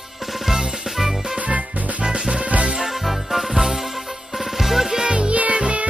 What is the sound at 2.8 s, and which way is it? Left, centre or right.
Music, centre.